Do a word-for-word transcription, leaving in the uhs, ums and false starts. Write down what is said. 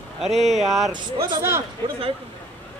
अरे यार. ओ दादा, थोडं साईड.